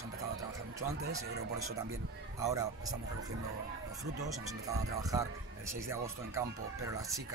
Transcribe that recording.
Empezado a trabajar mucho antes, yo creo que por eso también ahora estamos recogiendo los frutos. Hemos empezado a trabajar el 6 de agosto en campo, pero las chicas.